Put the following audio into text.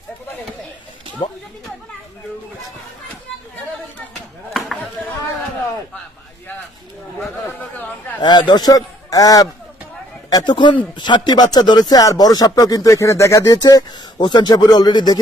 দর্শক, এতক্ষণ 7টি বাচ্চা ধরেছে, আর বড় সাপটাও কিন্তু এখানে দেখা দিয়েছে। হোসেন সাহেব অলরেডি দেখে।